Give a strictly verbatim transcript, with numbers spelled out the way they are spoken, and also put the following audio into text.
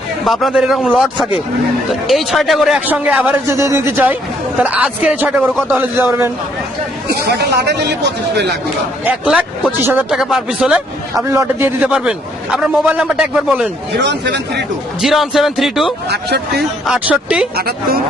বা আপনাদের এরকম লট থাকে। তো এই ছয়টা করে একসঙ্গে অ্যাভারেজ যদি নিতে চাই, তাহলে আজকের এই ছয়টা করে কত হলে দিতে পারবেন? ছয়টা লাটে নিলে পঁচিশ করে লাগবে। এক লাখ পঁচিশ হাজার টাকা পার পিস হলে আপনি লটে দিয়ে দিতে পারবেন। আপনার মোবাইল নাম্বারটা একবার বলেন। Zero one seven three two. Zero one seven three two. আটষট্টি। আটষট্টি। আটাত্তর।